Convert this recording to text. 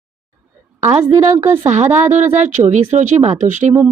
आज दिनांक 6/10/2024 रोजी मातोश्री मुंबई.